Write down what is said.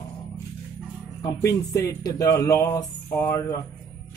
Compensate the loss or.